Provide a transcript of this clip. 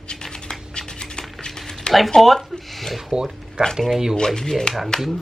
ไลฟ์โพส ไอ้โค้ดกัดยังไงอยู่ไอ้เหี้ยถามจริง